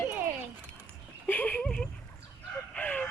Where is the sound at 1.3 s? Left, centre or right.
Left.